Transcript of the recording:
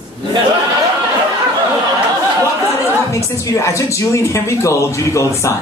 Well, I didn't make sense for you. I took Julie and Henry Gold, Judy Gold's son.